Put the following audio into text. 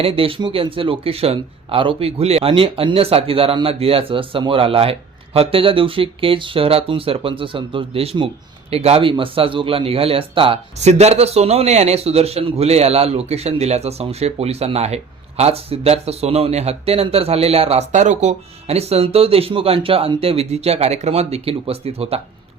याने देशमुख यांचे लोकेशन आरोपी घुले आणि अन्य साथीदारांना दिल्याचं समोर आलं आहे. हत्येच्या दिवशी केज शहरातून सरपंच संतोष देशमुख हे गावी मस्साजोगला निघाले असता सिद्धार्थ सोनवणे याने सुदर्शन घुले याला लोकेशन दिल्याचा संशय पोलिसांना आहे. हाच सिद्धार्थ सोनवणे हत्येनंतर झालेल्या रास्ता रोको आणि संतोष देशमुखांच्या अंत्यविधीच्या कार्यक्रमात देखील उपस्थित होता.